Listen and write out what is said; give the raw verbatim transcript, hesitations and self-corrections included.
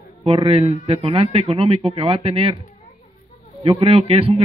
Por el detonante económico que va a tener. Yo creo que es un